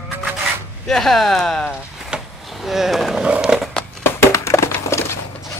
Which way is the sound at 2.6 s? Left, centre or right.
Centre.